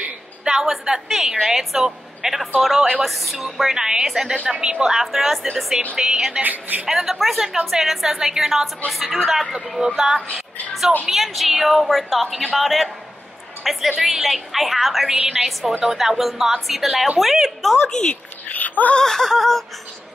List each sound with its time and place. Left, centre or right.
0.5 s a woman's voice: centre
4.5 s a woman's voice: right
4.8 s a woman's voice: centre
5.9 s a woman's voice: centre
6.4 s speech: right
6.9 s a woman's voice: centre
17.8 s a sound: centre
18.5 s a sound: left
18.9 s a sound: centre